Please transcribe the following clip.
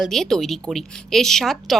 দিয়ে তৈরি করি। এর স্বাদ।